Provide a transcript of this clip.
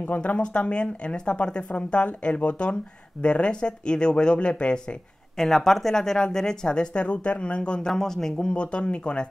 Encontramos también en esta parte frontal el botón de reset y de WPS. En la parte lateral derecha de este router no encontramos ningún botón ni conector.